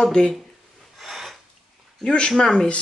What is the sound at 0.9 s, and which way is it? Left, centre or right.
Filing, centre.